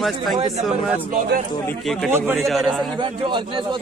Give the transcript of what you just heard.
Thank you so much. तो अभी cake cutting होने जा रहा है।